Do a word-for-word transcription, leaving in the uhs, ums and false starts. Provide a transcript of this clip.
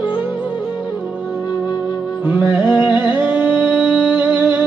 मैं।